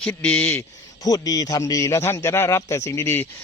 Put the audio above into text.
คิดดี พูดดีทำดี แล้วท่านจะได้รับแต่สิ่งดีๆ